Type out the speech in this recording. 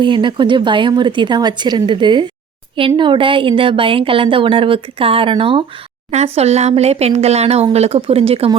என்னை கொஞ்சம் பயமுறுத்தி தான் வச்சுருந்தது. என்னோட இந்த பயம் கலந்த உணர்வுக்கு காரணம் நான் சொல்லாமலே பெண்களான உங்களுக்கு புரிஞ்சுக்க.